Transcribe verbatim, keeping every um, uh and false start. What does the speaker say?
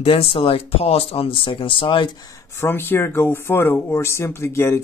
Then select post on the second side. From here go photo or simply get it.